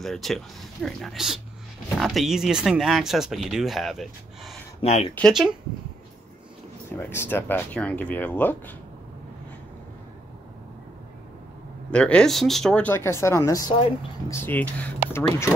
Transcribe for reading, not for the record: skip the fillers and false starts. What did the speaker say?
There too. Very nice. Not the easiest thing to access, but you do have it. Now your kitchen. Maybe I can step back here and give you a look. There is some storage, like I said, on this side. You can see three drawers.